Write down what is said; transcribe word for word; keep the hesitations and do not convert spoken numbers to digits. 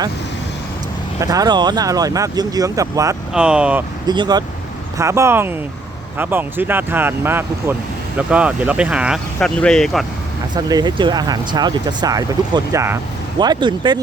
กระทะร้อนนะอร่อยมากเยื้องๆกับวัดเออเยื้องๆกับวัดผาบ่องผาบ่องชื่อน่าทานมากทุกคน แล้วก็เดี๋ยวเราไปหาซันเรย์ก่อนหาซันเรย์ให้เจออาหารเช้าเดี๋ยวจะสายไปทุกคนจ๋าไว้ตื่นเต้น